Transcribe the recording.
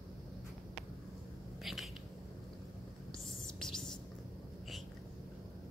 Pancake. Psst, psst, psst. Hey.